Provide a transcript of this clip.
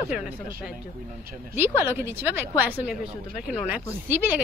Che non è stato peggio. Di quello che dici, vabbè, questo mi è piaciuto, perché non è possibile che.